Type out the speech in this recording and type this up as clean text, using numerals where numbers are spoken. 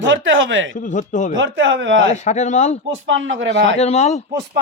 ধরতে হবে, শুধু ধরতে হবে, ধরতে হবে ভাই। তাহলে 60-এর মাল 55 করে ভাই, 60-এর মাল।